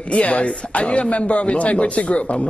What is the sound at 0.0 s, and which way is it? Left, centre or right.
Speech, left.